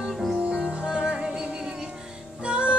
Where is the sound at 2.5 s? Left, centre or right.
Right.